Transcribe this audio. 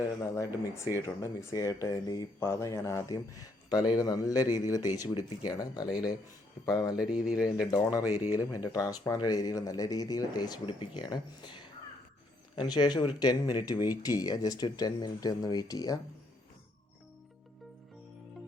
നന്നായിട്ട് മിക്സ് ചെയ്തിട്ടുണ്ട്. മിക്സ് ചെയ്തിട്ട് അതിൻ്റെ ഈ പത ഞാൻ ആദ്യം തലയിൽ നല്ല രീതിയിൽ തേച്ച് പിടിപ്പിക്കുകയാണ്. തലയിൽ ഈ പത നല്ല രീതിയിൽ എൻ്റെ ഡോണർ ഏരിയയിലും എൻ്റെ ട്രാൻസ്പ്ലാന്റഡ് ഏരിയയിലും നല്ല രീതിയിൽ തേച്ച് പിടിപ്പിക്കുകയാണ്. അതിനുശേഷം ഒരു 10 മിനിറ്റ് വെയിറ്റ് ചെയ്യുക. ജസ്റ്റ് ഒരു 10 മിനിറ്റ് ഒന്ന് വെയിറ്റ് ചെയ്യുക.